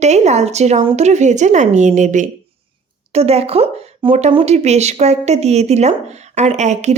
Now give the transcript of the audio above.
লালচে রং ধরে ভেজে নামিয়ে নেবে। তো দেখো মোটামুটি বেশ কয়েকটা দিয়ে দিলাম, আর একই।